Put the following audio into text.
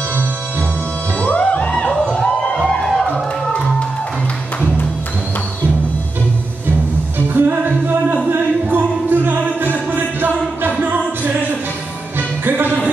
Qué ganas de encontrarte después de tantas noches, qué ganas de